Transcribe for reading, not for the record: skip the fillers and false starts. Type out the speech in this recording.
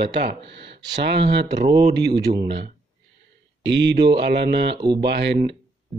Debata sahat ro di ujungna. I do alana umbahen.